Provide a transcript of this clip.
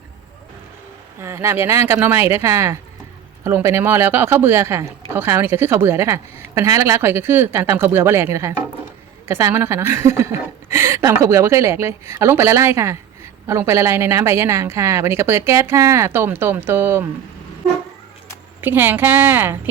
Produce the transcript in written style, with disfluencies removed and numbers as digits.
น้ำยานางกับหน่อไม้เด้อค่ะ เอาลงไปในหม้อแล้วก็เอาข้าวเบือค่ะขาวๆนี่ก็คือข้าวเบือเด้อค่ะ ปัญหาหลักๆข่อยก็คือการตำข้าวเบือบ่แหลกนี่แหละค่ะ ก็สร้างมันเนาะค่ะเนาะ ตำข้าวเบือบ่เคยแหลกเลยเอาลงไปละลายค่ะ เอาลงไปละลายในน้ำใบยะนางค่ะวันนี้ก็เปิดแก๊สค่ะต้มต้มต้ม พริกแห้งค่ะ